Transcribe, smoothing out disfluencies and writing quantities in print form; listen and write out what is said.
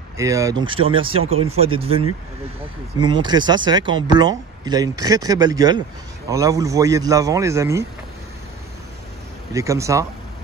Et donc je te remercie encore une fois d'être venu nous montrer ça. C'est vrai qu'en blanc, il a une très très belle gueule. Alors là, vous le voyez de l'avant, les amis. Il est comme ça.